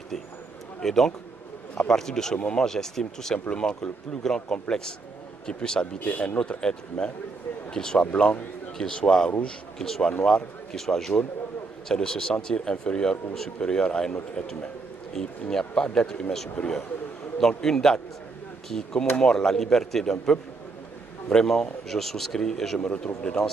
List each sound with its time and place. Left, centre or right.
0.7 s a man's voice: centre
2.3 s speech: left
2.6 s speech: centre
8.0 s a man's voice: left
8.7 s speech: centre
15.7 s speech: left
22.8 s speech: left